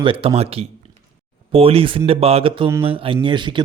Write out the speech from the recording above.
വ്യക്തമാക്കി. പോലീസിന്റെ ഭാഗത്തുനിന്ന് അന്വേഷിക്കുന്ന.